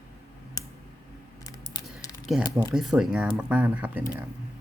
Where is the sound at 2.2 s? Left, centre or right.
Centre.